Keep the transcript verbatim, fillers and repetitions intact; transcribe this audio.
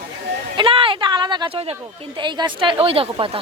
না, এটা আলাদা গাছ, ওই দেখো, কিন্তু এই গাছটা ওই দেখো পাতা।